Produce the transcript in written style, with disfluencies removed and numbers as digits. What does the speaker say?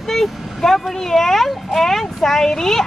Gabriel and Zairi.